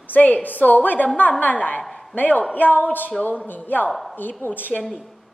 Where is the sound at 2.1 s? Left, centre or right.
Left.